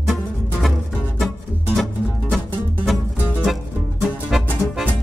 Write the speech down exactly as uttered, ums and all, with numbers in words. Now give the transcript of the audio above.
(no speech)